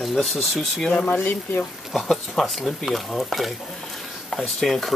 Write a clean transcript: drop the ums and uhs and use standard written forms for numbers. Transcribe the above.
And this is sucio? Yeah, más limpio. Oh, it's más limpio. Okay. I stand corrected.